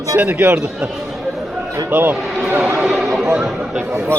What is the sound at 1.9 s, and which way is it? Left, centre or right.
Speech, right.